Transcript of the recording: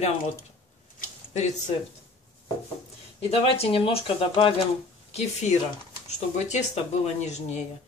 Прям вот рецепт. И давайте немножко добавим кефира, чтобы тесто было нежнее.